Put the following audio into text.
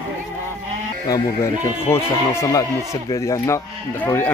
اللهم بارك الخوت، حنا وصلنا عند المتتبع ديالنا، ندخلوا.